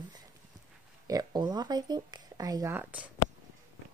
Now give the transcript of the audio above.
Olaf, I think I got.